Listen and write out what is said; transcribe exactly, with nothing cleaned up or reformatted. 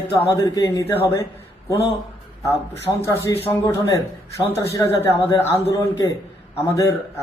আমাদেরকে নিতে হবে। কোনো সন্ত্রাসী সংগঠনের সন্ত্রাসীরা যাতে আমাদের আন্দোলনকে, আমাদের।